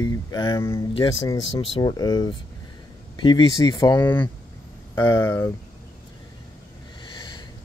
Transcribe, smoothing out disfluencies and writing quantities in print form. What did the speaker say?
I'm guessing some sort of PVC foam.